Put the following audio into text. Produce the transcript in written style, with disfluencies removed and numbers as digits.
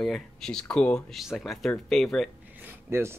She's cool. She's like my third favorite. There's